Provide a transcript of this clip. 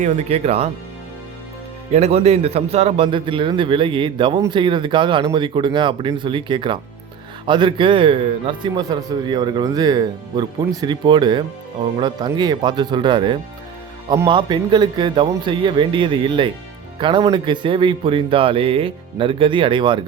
வந்து கேட்குறான், எனக்கு வந்து இந்த சம்சார பந்தத்திலிருந்து விலகி தவம் செய்கிறதுக்காக அனுமதி கொடுங்க அப்படின்னு சொல்லி கேட்குறான். அதற்கு நரசிம்ம சரஸ்வதி அவர்கள் வந்து ஒரு புன் சிரிப்போடு அவங்களோட தங்கையை பார்த்து சொல்கிறாரு, அம்மா, பெண்களுக்கு தவம் செய்ய வேண்டியது இல்லை, கணவனுக்கு சேவை புரிந்தாலே நற்கதி அடைவார்கள்.